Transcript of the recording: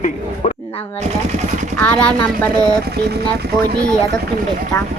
നമ്മളുടെ 6-ാം നമ്പർ, പിന്നെ പൊരി, അതൊക്കെ ഉണ്ട് കേട്ടോ.